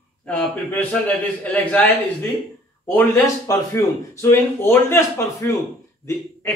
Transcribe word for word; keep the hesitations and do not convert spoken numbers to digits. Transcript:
uh, preparation, that is elixir, is the oldest perfume. So in oldest perfume, the